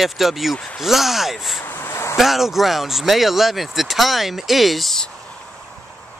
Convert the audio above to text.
AFW Live Battlegrounds, May 11th. The time is